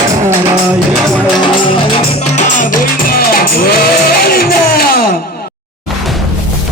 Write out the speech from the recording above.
Narayana. Govinda. Govinda.